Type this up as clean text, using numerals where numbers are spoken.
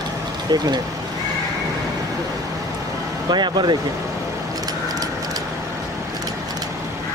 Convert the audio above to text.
एक मिनट भाई, यहाँ पर देखिए।